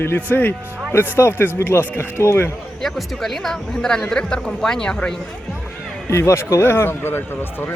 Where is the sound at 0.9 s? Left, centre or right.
Left.